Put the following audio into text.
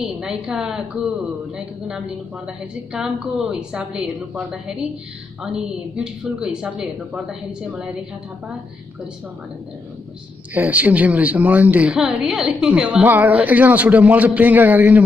नायिकाको नाम लिनु पर्दाखेरि चाहिँ कामको हिसाबले हेर्नु पर्दाखेरि अनि ब्युटिफुलको हिसाबले हेर्नु पर्दाखेरि चाहिँ मलाई रेखा थापा, करिश्मा मानन्धर मनपर्छ। ए, सेम सेम रहेछ, मलाई पनि त्यही। रियली? म एकजना छुट्यो, मलाई चाहिँ प्रियङ्का कार्की।